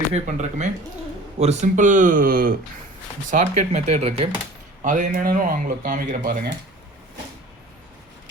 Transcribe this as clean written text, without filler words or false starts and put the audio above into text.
Verify பண்ணுறதுக்குமே ஒரு simple shortcut method இருக்குது. அது என்னென்னு நான் உங்களுக்கு காமிக்கிறேன் பாருங்கள்.